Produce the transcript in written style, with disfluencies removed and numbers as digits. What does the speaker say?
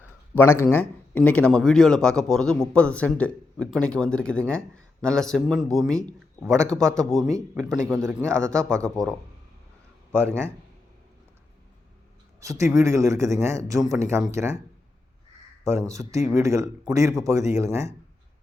வணக்கங்க. இன்றைக்கி நம்ம வீடியோவில் பார்க்க போகிறது 30 சென்ட் விற்பனைக்கு வந்திருக்குதுங்க. நல்ல செம்மண் பூமி, வடக்கு பார்த்த பூமி விற்பனைக்கு வந்திருக்குங்க. அதை தான் பார்க்க போகிறோம். பாருங்கள், சுற்றி வீடுகள் இருக்குதுங்க. ஜூம் பண்ணி காமிக்கிறேன் பாருங்கள். சுற்றி வீடுகள், குடியிருப்பு பகுதிகளுங்க.